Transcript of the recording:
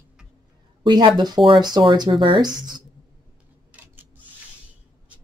We have the Four of Swords reversed.